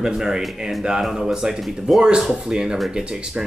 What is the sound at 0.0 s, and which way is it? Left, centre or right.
Speech, centre.